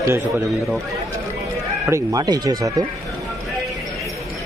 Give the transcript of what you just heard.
જોઈ શકો છો મિત્રો, થોડીક માટી છે સાથે.